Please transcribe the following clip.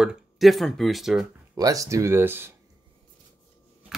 Different booster. Let's do this.